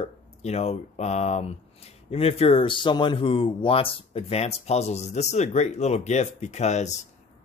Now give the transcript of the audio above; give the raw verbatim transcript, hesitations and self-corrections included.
You know, um, even if you're someone who wants advanced puzzles, this is a great little gift because